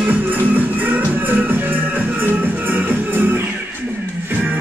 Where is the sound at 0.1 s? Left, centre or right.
Right.